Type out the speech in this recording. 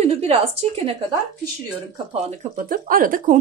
Suyunu biraz çekene kadar pişiriyorum, kapağını kapatıp arada.